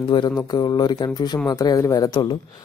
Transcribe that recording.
എന്ത് വരും എന്നൊക്കെ ഉള്ള ഒരു കൺഫ്യൂഷൻ മാത്രമേ അതിൽ വരത്തുള്ളൂ.